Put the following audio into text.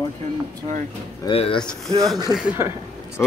I couldn't. Sorry. Yeah, that's.